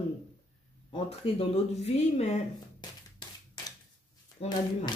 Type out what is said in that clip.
Entrer dans notre vie, mais on a du mal.